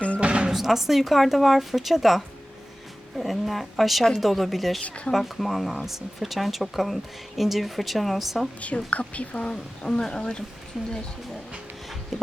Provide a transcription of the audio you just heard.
Burnun üstüne. Aslında yukarıda var fırça da. Aşağıda da olabilir. Çıkamam. Bakman lazım. Fırçan çok kalın. İnce bir fırçan olsa. Şu kapıyı falan onları alırım. Şimdi her şeyi.